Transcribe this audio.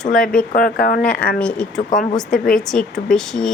চুলায় বেক করার কারণে আমি একটু কম বুঝতে পেরেছি, একটু বেশি।